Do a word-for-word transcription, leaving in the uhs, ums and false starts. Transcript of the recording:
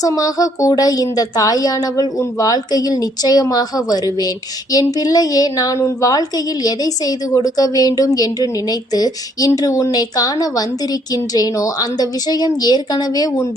மோசமாக கூட இந்த தாயானவள் உன் வாழ்க்கையில் நிச்சயமாக வருவேன். என் பிள்ளையே, நான் உன் வாழ்க்கையில் எதை செய்து கொடுக்க வேண்டும் என்று நினைத்து இன்று உன்னை காண வந்திருக்கின்றேனோ அந்த விஷயம் ஏற்கனவே உன்.